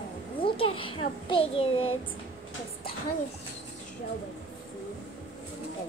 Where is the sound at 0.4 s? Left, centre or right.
Left.